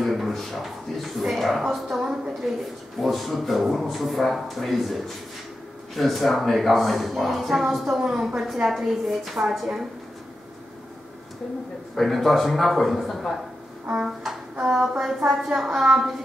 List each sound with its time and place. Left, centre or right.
0.0 s a man's voice: centre
1.9 s a woman's voice: centre
8.6 s speech: centre
11.9 s speech: centre
14.2 s music: centre
14.8 s a woman's voice: centre